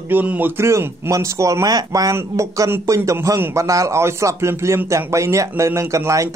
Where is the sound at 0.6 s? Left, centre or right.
Right.